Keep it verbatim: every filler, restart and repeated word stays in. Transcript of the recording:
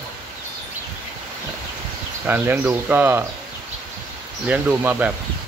การเลี้ยงดูก็ เลี้ยงดูมาแบบ